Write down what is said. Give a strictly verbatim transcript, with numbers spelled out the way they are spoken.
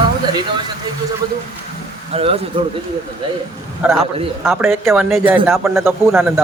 Renovation થઈ ગયું છે બધું અને વ્યવસ્થિત થોડું થઈ ગયું છે, જઈએ. અરે આપણે આપણે એક વાર નહીં જાય એટલે આપણને તો ફૂલ આનંદ.